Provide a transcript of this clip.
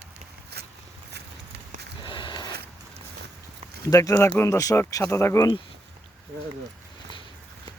দেখতে থাকুন দর্শক, সাথে থাকুন।